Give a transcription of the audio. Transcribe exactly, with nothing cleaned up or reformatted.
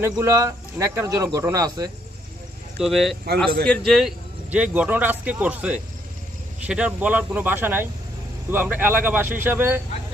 অনেকগুলা ন্যাক্কারজনক ঘটনা আছে, তবে আজকের যে যে ঘটনাটা আজকে করছে সেটা বলার কোনো ভাষা নাই। তবে আমরা এলাকাবাসী হিসাবে।